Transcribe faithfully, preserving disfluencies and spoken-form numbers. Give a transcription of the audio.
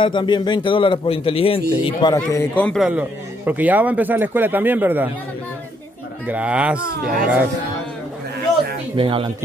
También veinte dólares por inteligente. Y para que se compre lo, porque ya va a empezar la escuela también, ¿verdad? Gracias, gracias. Ven, hablante.